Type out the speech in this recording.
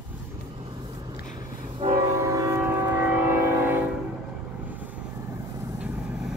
(no speech)